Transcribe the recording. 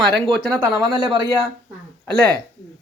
മരം കോച്ചണ തണവാന്നല്ലേ പറയാ, അല്ലേ?